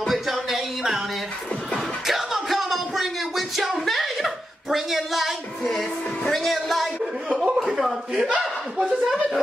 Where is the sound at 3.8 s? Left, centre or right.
Centre.